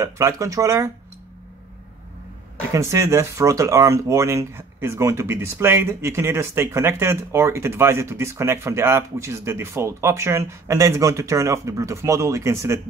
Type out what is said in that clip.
flight controller. You can see the throttle armed warning is going to be displayed. You can either stay connected or it advises you to disconnect from the app, which is the default option, and then it's going to turn off the Bluetooth module. You can see that